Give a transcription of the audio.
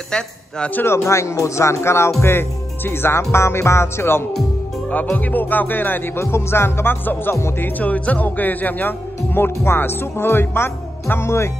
Test chất lượng âm thanh một dàn karaoke trị giá 33 triệu đồng. Với cái bộ karaoke này thì với không gian các bác rộng rộng một tí chơi rất ok cho em nhá. Một quả súp hơi bát 50.